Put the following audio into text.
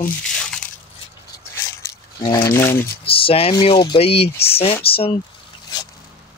And then Samuel B. Simpson.